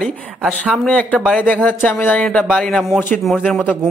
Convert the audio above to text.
আর সামনে একটা বাড়ি দেখা যাচ্ছে, আমি জানি এটা বাড়ি না মসজিদ, মসজিদের মতো।